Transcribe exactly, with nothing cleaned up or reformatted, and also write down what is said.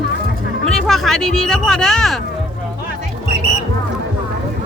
มื้อนี้พ่อขายดีๆนะพ่อเด้อ